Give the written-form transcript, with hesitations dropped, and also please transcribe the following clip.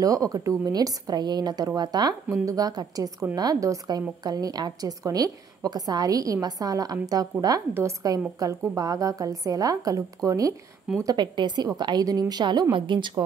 ఒక 2 minutes fry అయిన తరువాత ముందుగా కట్ చేసుకున్న దోసకాయ ముక్కల్ని యాడ్ చేసుకొని ఒకసారి ఈ మసాలా అంతా కూడా దోసకాయ ముక్కలకు బాగా కలిసేలా కలుపుకొని మూత పెట్టేసి ఒక 5 నిమిషాలు మగ్గించుకోవాలి.